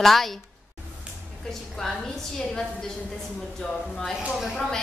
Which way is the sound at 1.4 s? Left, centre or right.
Centre.